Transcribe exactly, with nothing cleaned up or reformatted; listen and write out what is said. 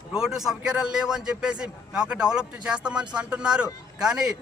Road సౌకర్యాలు లేవు అని చెప్పేసి మాకు డెవలప్ చేస్తామని అంటున్నారు. కానీ.